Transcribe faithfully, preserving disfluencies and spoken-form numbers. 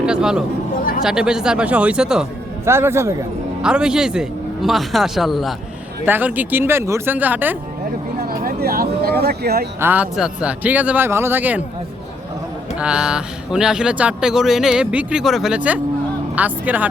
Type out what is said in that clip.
কাজ ভালো। চারটে বেজে চার পয়সা হয়েছে তো? চার বছর হবে। আরো বেশি হয়েছে, মাশাল্লাহ। তা এখন কি কিনবেন? ঘুরছেন যে হাটে? দেখা যাক কি হয়। আচ্ছা আচ্ছা, ঠিক আছে ভাই, ভালো থাকেন। আহ, উনি আসলে চারটে গরু এনে বিক্রি করে ফেলেছে আজকের হাট।